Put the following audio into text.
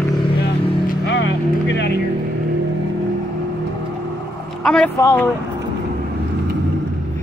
Yeah. All right, we'll get out of here. I'm gonna follow it.